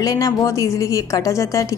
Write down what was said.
लेना, बहुत ईजिली ये काटा जाता है, ठीक।